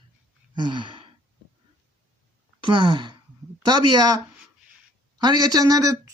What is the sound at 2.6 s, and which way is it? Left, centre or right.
Speech, centre.